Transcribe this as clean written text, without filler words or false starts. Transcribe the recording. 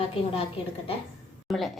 ബാക്കിയും കൂടെ ആക്കിയെടുക്കട്ടെ. നമ്മൾ.